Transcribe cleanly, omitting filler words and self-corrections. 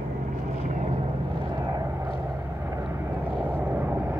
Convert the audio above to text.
(no speech)